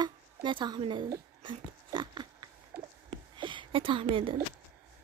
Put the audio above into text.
Ne tahmin edin? Ne tahmin edin?